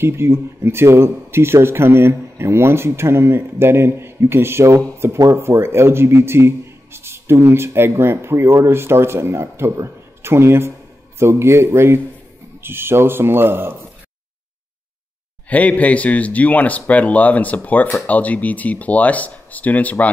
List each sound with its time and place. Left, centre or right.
0.0 s a man's voice: right
15.5 s a man's voice: left